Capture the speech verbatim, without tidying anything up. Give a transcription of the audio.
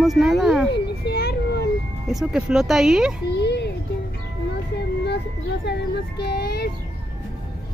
Nada. En ese árbol. ¿Eso que flota ahí? Sí, que no sé, no, no sabemos qué es.